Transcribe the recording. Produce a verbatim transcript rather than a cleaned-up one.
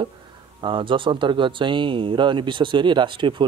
जस अन्तर्गत चाहिँ र अनि विशेष गरी राष्ट्रिय फुल।